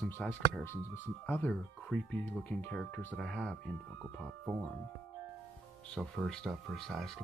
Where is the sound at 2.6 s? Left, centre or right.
Centre.